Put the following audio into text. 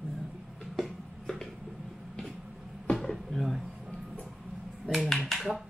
Đó. Rồi, đây là 1 cup.